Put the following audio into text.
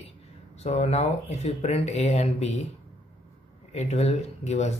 So now if you print A and B, it will give us